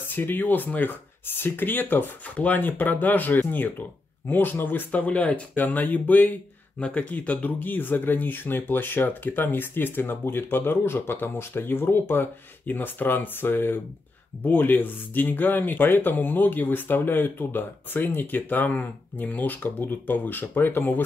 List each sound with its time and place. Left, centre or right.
0.1 s speech: left